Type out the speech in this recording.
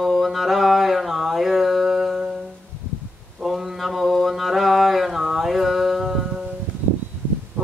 Narayanaya. Om Namo Narayanaya.